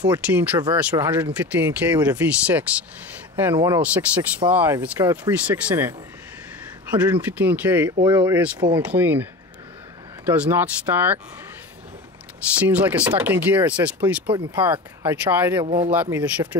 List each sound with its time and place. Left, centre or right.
0.3 s speech: centre
12.5 s speech: centre
15.6 s speech: right
15.9 s speech: centre